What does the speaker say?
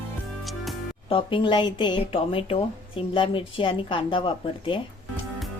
टॉपिंगला इथे टोमॅटो, शिमला मिरची आणि कांदा वापरते.